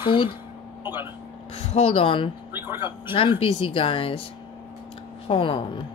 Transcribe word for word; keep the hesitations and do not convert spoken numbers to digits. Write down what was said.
Food. Hold on. Hold on. Three quarter cup. I'm busy, guys. Hold on.